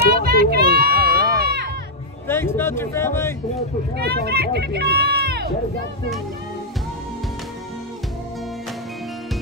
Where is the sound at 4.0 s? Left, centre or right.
Right.